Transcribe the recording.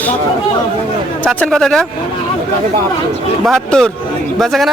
চাচ্ছেন কত এটা? 72। বেচা কেনা?